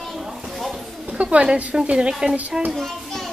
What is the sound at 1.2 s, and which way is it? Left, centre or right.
Speech, right.